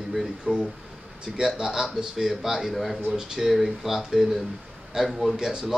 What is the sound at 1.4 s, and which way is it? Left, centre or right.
A man's voice, centre.